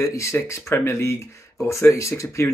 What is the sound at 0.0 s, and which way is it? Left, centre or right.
Speech, left.